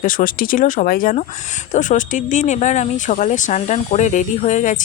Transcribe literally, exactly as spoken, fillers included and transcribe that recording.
ষষ্ঠী ছিল, সবাই জানো। তো ষষ্ঠীর দিন এবার আমি সকালে স্নান টান করে রেডি হয়ে গেছি।